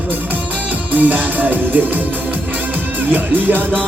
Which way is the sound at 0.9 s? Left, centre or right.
Right.